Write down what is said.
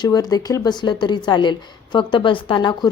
देखील बसलं तरी चालेल. फक्त बसताना.